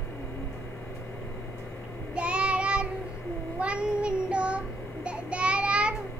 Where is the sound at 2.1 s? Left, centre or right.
Centre.